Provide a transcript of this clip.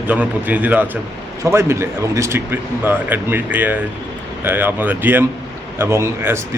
জনপ্রতিনিধিরা আছেন, সবাই মিলে এবং ডিস্ট্রিক্ট আমাদের ডিএম এবং এসপি।